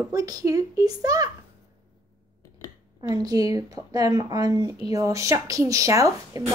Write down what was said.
How cute is that? And you put them on your Shopkins shelf.